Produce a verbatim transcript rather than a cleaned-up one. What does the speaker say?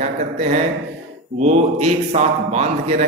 क्या करते हैं, वो एक साथ बांध के रख।